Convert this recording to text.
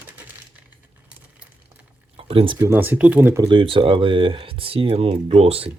В принципі, в нас і тут вони продаються, але ці, ну, досить.